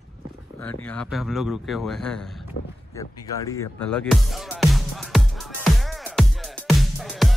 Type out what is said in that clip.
And यहाँ पे हम लोग रुके हुए हैं। ये अपनी गाड़ी है, अपना लगेज।